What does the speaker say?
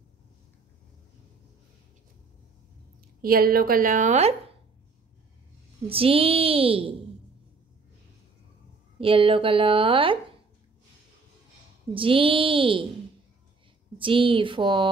Yellow color G. Yellow color G. G for.